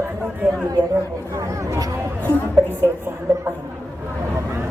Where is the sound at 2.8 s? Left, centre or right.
Right.